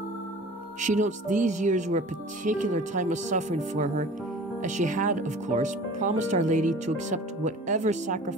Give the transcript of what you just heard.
She notes these years were a particular time of suffering for her, as she had, of course, promised Our Lady to accept whatever sacrifice.